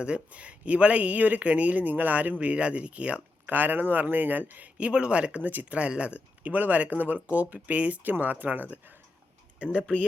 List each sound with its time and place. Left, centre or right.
0.0 s speech: right
2.4 s speech: right
3.4 s speech: right
4.8 s speech: right
5.4 s speech: right
6.4 s speech: right